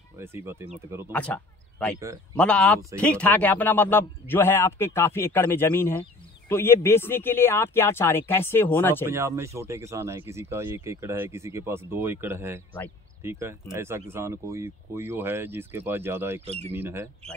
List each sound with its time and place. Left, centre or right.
0.2 s speech: centre
1.1 s a man's voice: centre
9.0 s speech: centre
16.4 s speech: right
16.7 s speech: centre